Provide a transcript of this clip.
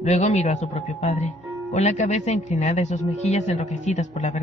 Luego miró a su propio padre, con la cabeza inclinada y sus mejillas enrojecidas por la vergüenza.